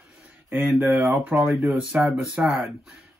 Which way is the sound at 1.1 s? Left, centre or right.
Right.